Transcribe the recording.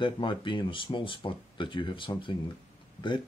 That might be in a small spot that you have something that